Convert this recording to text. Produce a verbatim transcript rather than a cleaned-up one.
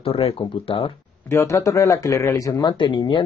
Torre de computador. De otra torre a la que le realicé un mantenimiento.